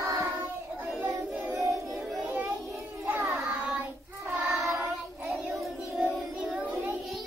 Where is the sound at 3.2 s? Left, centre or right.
Right.